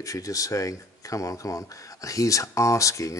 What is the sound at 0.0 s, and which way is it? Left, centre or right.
Speech, left.